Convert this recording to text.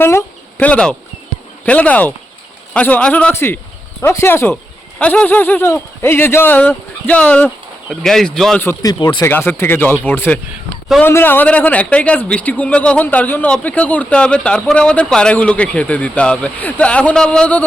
ফেলো, ফেলে দাও, ফেলে দাও। আসো আসো রক্সি, রক্সি আসো আসো আসো আসো আসো। এই যে জল, জল গাইস, জল সত্যি পড়ছে, গাছের থেকে জল পড়ছে। তো বন্ধুরা আমাদের এখন একটাই কাজ, বৃষ্টি কমবে কখন তার জন্য অপেক্ষা করতে হবে, তারপরে আমাদের পায়রাগুলোকে খেতে দিতে হবে। তো এখন আপাতত।